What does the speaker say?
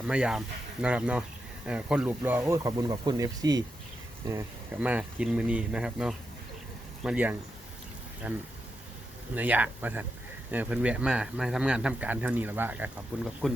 มายามนะครับเนาะ คนรูปหล่อโอ้ยขอบคุญขอบคุณ FC ก็มากินมื้อนี้นะครับเนาะ มาเลี้ยง กัน เนื้อย่างว่าซั่นเพิ่นแวะมาทำงานทำการแถวนี้ละวะก็ขอบคุณขอบคุณ